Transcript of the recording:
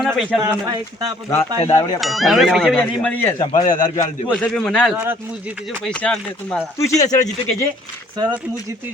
પૈસા તને. એ દારૂડિયા પૈસા તારે પૈસા નહીં મળી યાર. સંભાળે 1000 રૂપિયા આલી દે. તું 1000 રૂપિયા મને આલ. શરત હું જીતી જો, પૈસા આલ દે તું મારા. તું શી શરત જીતો કેજે. શરત હું જીતી.